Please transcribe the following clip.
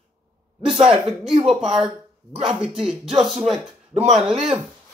Decide to give up her gravity just to make the man live.